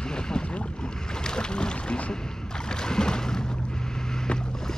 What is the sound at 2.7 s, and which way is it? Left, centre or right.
Boat, left.